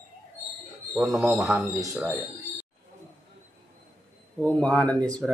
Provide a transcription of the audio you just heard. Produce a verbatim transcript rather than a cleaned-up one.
ఓం నమో మహానందీశ్వరాయ. ఓం Mahanandeeswara.